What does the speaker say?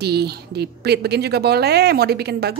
Di pleat begini juga boleh, mau dibikin bagus.